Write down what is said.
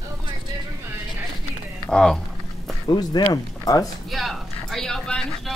Oh, never mind. I see them. Oh. Who's them? Us? Yeah. Are y'all buying a